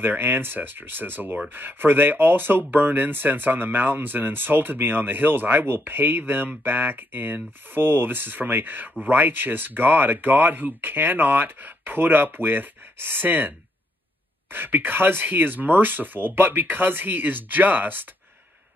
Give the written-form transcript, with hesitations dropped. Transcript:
Their ancestors, says the Lord. For they also burned incense on the mountains and insulted me on the hills. I will pay them back in full. This is from a righteous God, a God who cannot put up with sin. Because he is merciful, but because he is just,